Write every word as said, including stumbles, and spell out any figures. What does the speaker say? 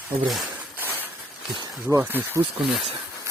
Добре. Такий зласний спуск униз.